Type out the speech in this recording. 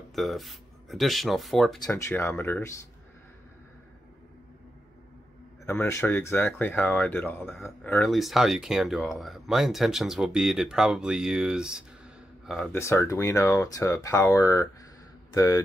The additional 4 potentiometers. And I'm going to show you exactly how I did all that, or at least how you can do all that. My intentions will be to probably use this Arduino to power the